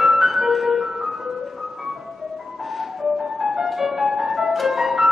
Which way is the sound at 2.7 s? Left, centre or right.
Centre.